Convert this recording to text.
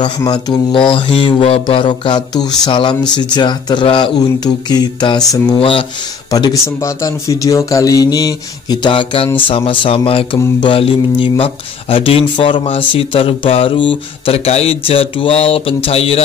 Warahmatullahi wabarakatuh. Salam sejahtera untuk kita semua. Pada kesempatan video kali ini kita akan sama-sama kembali menyimak ada informasi terbaru terkait jadwal pencairan.